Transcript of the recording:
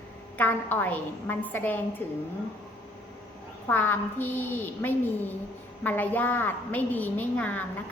การอ่อยมันแสดงถึง ความที่ไม่มี มารยาทไม่ดีไม่งามนะคะ